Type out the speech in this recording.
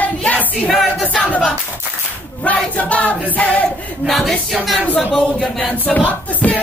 Yes, he heard the sound of a right above his head. Now this young man was a bold young man, so up the stairs.